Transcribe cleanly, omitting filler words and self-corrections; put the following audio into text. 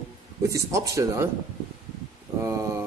which is optional.